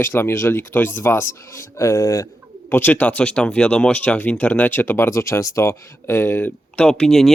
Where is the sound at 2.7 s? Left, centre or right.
Left.